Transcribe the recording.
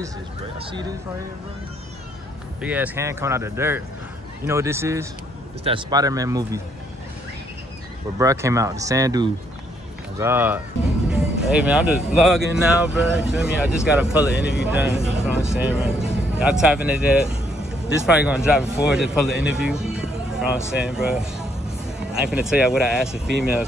Is this, bro? I see this right here, bro. Big ass hand coming out of the dirt. You know what this is? It's that Spider-Man movie where bruh came out, the sand dude. Oh, God. Hey, man, I'm just vlogging now, bro. You feel me? I just got a public interview done. You know what I'm saying, man? Y'all tapping into that. This probably gonna drop before the public interview. You know what I'm saying, bro? I ain't finna tell y'all what I asked the females.